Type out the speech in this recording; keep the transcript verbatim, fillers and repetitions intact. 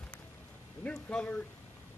The new colors.